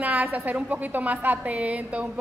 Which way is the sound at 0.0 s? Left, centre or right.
Right.